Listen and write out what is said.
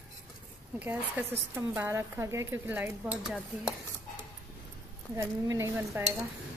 Gas का system बाहर रखा गया क्योंकि लाइट बहुत जाती है, गर्मी में नहीं बन पाएगा।